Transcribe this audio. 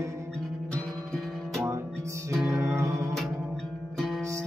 Want to.